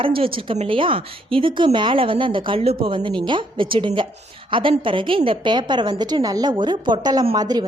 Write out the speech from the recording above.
வரைஞ்சி வச்சுருக்கோம் இல்லையா, இதுக்கு மேலே வந்து அந்த கல்லுப்பை வந்து நீங்கள் வச்சுடுங்க. அதன் பிறகு இந்த பேப்பரை வந்துட்டு நல்ல ஒரு பொட்டலம் மாதிரி.